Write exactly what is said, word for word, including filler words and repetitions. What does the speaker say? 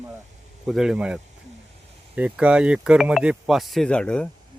कुदळी मळ्यात एका एकरमध्ये पाचशे झाडं.